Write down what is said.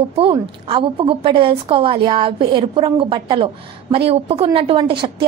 ఆ ఉప్పు గుప్పెడు వేసుకోవాలి ఆ ఎరుపు రంగు బట్టలో. మరి ఉప్పుకున్నటువంటి శక్తి.